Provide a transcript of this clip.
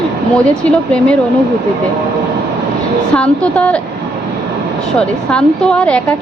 মজেছিল প্রেমের অনুভূতিতে। শান্ত আর একাকী।